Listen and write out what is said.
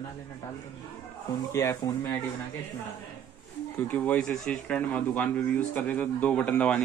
बना लेना, डाल देना। फोन की फोन में आईडी बना के इसमें डाल देना। क्योंकि वॉइस असिस्टेंट वहाँ दुकान पे भी यूज़ कर रहे थे, दो बटन दबाने।